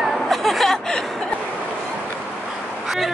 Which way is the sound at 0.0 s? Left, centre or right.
Centre.